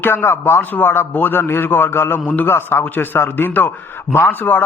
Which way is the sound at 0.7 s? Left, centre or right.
Left.